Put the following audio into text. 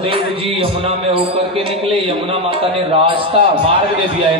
देव जी यमुना में होकर के निकले, यमुना माता ने रास्ता मार्ग दे दिया।